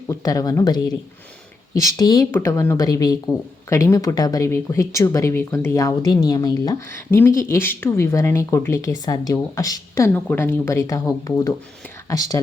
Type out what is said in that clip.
ಉತ್ತರವನ್ನು ಬರೆಯಿರಿ. ಇಷ್ಟೇ ಪುಟವನ್ನು ಬರಿಬೇಕು, ಕಡಿಮೆ ಪುಟ ಬರಿಬೇಕು, ಹೆಚ್ಚು ಬರಿಬೇಕು ಅಂತ ಯಾವುದೇ ನಿಯಮ ಇಲ್ಲ. ನಿಮಗೆ ಎಷ್ಟು ವಿವರಣೆ ಕೊಡಲಿಕ್ಕೆ ಸಾಧ್ಯವೋ ಅಷ್ಟನ್ನು ಕೂಡ ನೀವು ಬರಿತಾ ಹೋಗ್ಬೋದು. ಅಷ್ಟಲ್ಲ.